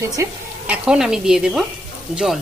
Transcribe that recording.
এখন আমি দিয়ে দেব জল।